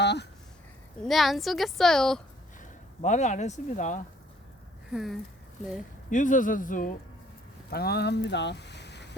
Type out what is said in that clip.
네, 안 속였어요. 말을 안 했습니다. 네. 윤서 선수 당황합니다.